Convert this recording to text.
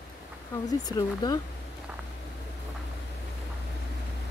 Auziți râul, da?